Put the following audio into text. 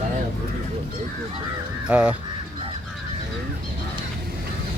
Oo.